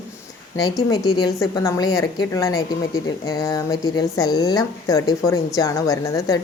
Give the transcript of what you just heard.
Nightie materials ഇപ്പം നമ്മൾ ഇറക്കിയിട്ടുള്ള nightie materials എല്ലാം 34 ഇഞ്ചാണ് വരുന്നത്.